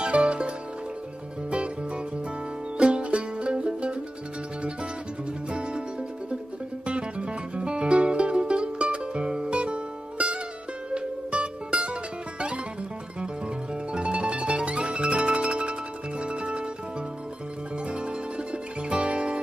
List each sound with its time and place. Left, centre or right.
0.0 s music: right
2.8 s music: right
5.5 s music: right
6.9 s music: right
13.9 s music: right
17.8 s music: right